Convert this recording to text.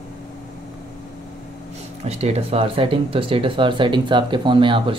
Status bar setting, तो status bar settings आपके phone में यहाँ पर।